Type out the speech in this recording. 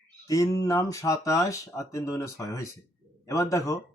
3 নাম 27 আর 3 দুগুণে 6 হয়েছে। এবার দেখো।